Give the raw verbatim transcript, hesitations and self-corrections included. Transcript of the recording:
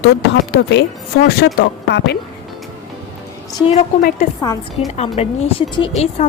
ধপধপে ফর্সা ত্বক পাবেন, সেই রকম একটা সানস্ক্রিন আমরা নিয়ে এসেছি। এই।